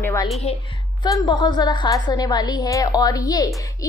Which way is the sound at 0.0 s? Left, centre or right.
Centre.